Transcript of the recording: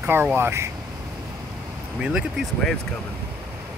Car wash. I mean, look at these waves coming.